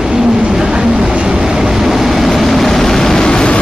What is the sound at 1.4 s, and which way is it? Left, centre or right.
Vehicle, centre.